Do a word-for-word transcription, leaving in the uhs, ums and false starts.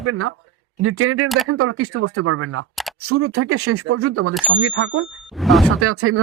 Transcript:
না, যদি টেনে টেনে দেখেন তাহলে কিছু বুঝতে পারবেন না। শুরু থেকে শেষ পর্যন্ত আমাদের সঙ্গে থাকুন। সাথে আছে।